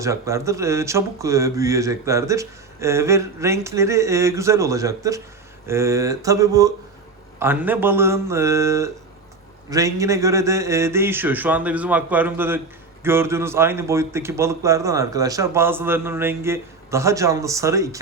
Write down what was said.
Olacaklardır. Çabuk büyüyeceklerdir ve renkleri güzel olacaktır. Tabii bu anne balığın rengine göre de değişiyor. Şu anda bizim akvaryumda da gördüğünüz aynı boyuttaki balıklardan arkadaşlar bazılarının rengi daha canlı sarı iken